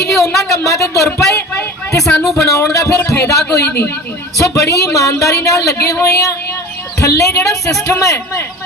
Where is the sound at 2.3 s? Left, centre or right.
Left.